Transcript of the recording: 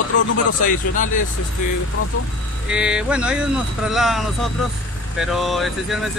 ¿Otros números adicionales de pronto? Bueno, ellos nos trasladan a nosotros, pero esencialmente.